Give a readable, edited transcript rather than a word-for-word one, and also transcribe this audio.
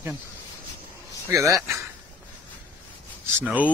Look at that. Snow.